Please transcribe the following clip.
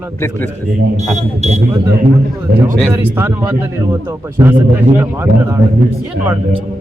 Please, please, please. ಒಂದು ಜವಾಬ್ದಾರಿ ಸ್ಥಾನಮಾನದಲ್ಲಿರುವಂತ ಒಬ್ಬ ಶಾಸಕ ಇಂಥ ಮಾತುಗಳಾಡಿದ್ರೆ ಏನ್ ಮಾಡ್ಬೇಕು?